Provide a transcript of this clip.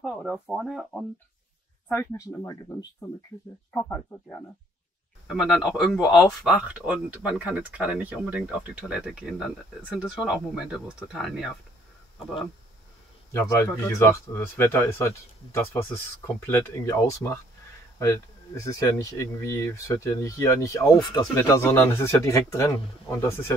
Oder vorne, und das habe ich mir schon immer gewünscht, so eine Küche. Ich koche halt so gerne. Wenn man dann auch irgendwo aufwacht und man kann jetzt gerade nicht unbedingt auf die Toilette gehen, dann sind das schon auch Momente, wo es total nervt. Aber ja, weil, wie gesagt, das Wetter ist halt das, was es komplett irgendwie ausmacht. Weil es ist ja nicht irgendwie, es hört ja nicht hier nicht auf, das Wetter, sondern es ist ja direkt drin. Und das ist ja